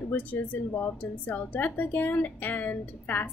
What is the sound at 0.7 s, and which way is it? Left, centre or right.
Speech, left.